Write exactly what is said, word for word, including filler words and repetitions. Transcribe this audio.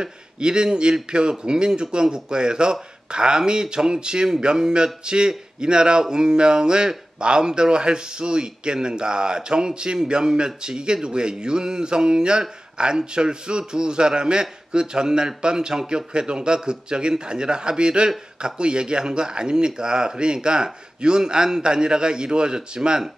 일 인 일 표 국민주권 국가에서 감히 정치인 몇몇이 이 나라 운명을 마음대로 할 수 있겠는가? 정치인 몇몇이, 이게 누구예요? 윤석열, 안철수 두 사람의 그 전날 밤 전격 회동과 극적인 단일화 합의를 갖고 얘기하는 거 아닙니까? 그러니까 윤안 단일화가 이루어졌지만